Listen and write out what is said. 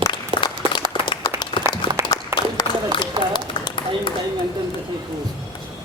Time చెప్తారా? Time ఎంతెంతసేపు?